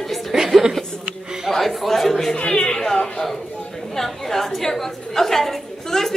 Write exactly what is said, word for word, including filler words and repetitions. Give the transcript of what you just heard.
Oh, I called you. No. No, you're not. Terrible. Okay, so those.